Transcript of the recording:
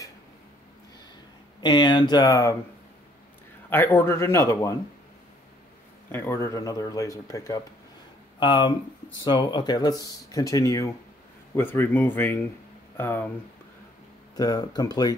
And I ordered another one. I ordered another Lazer pickup. So, okay, let's continue with removing the complete.